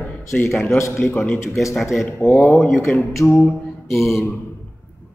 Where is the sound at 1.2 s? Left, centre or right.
Centre.